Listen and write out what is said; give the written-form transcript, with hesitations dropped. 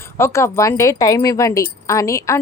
ఒక 1 day time ఇవ్వండి అని.